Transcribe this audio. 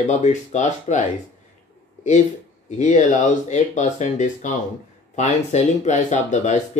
Above its cost price. If he allows 8% discount, find selling price of the bicycle.